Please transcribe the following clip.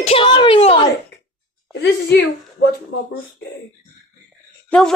Kill everyone! Sonic, if this is you, what's my birthday? No.